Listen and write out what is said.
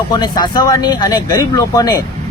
લોકોને સાસવવાની અને ગરીબ લોકોને.